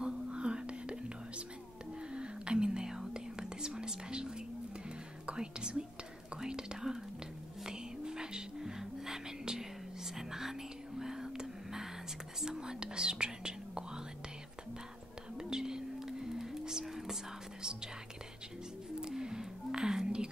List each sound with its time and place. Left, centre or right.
0.0 s whispering: right
2.1 s whispering: right
5.2 s speech: right
6.3 s whispering: centre
7.6 s music: centre
10.1 s whispering: centre
15.3 s a sound: centre
18.9 s a sound: centre